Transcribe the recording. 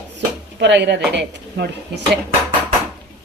ಸೂಪರಾಗಿರೋ ready ಆಯ್ತು ನೋಡಿ, ಇಷ್ಟೇ.